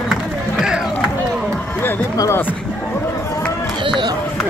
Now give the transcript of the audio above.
Yeah, leave my mask. Yeah.